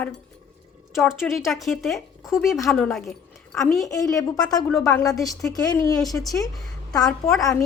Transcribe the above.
আর চচ্চড়িটা খেতে খুবই ভালো লাগে। আমি এই লেবু পাতাগুলো বাংলাদেশ থেকে নিয়ে এসেছি। তারপর আমি